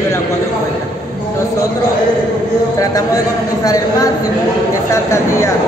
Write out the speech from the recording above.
De las cuatro puertas. Nosotros tratamos de economizar el máximo. Esa alcaldía.